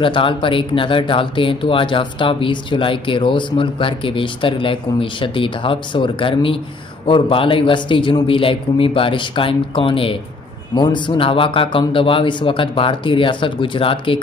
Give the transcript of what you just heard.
सूरत पर एक नज़र डालते हैं तो आज हफ्ता 20 जुलाई के रोज़ मुल्क भर के बेशतर इलाकों में शदीद हब्स और गर्मी और बालाई वस्ती जनूबी इलाकों में बारिश का इम्कान है। मानसून हवा का कम दबाव इस वक्त भारतीय रियासत गुजरात के।